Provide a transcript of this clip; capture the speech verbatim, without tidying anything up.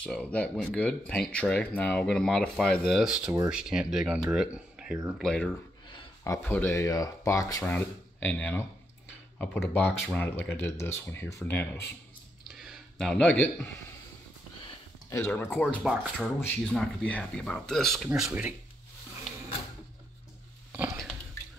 So that went good. Paint tray. Now I'm gonna modify this to where she can't dig under it here later. I'll put a uh, box around it, a Nano. I'll put a box around it like I did this one here for Nanos. Now Nugget is our McCord's box turtle. She's not gonna be happy about this. Come here, sweetie.